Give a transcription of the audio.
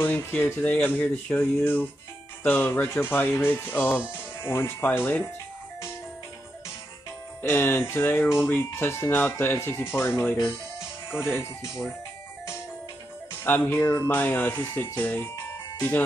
Link here. Today I'm here to show you the RetroPie image of OrangePi Lint. And today we're going to be testing out the N64 emulator. Go to N64. I'm here with my assistant today. He's going